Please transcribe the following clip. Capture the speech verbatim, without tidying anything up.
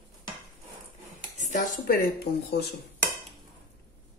Está súper esponjoso.